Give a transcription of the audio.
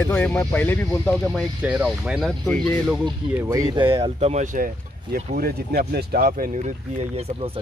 तो ये मैं पहले भी बोलता हूँ कि मैं एक चेहरा हूँ, मेहनत तो ये लोगों की है, वहीद है, अल्तमश है, ये पूरे जितने अपने स्टाफ है, निवृत्त भी है, ये सब लोग।